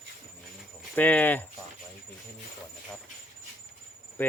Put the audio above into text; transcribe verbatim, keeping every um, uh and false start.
คลิปนี้ผม แป ขอฝากไว้เพียงแค่นี้ก่อนนะครับ แป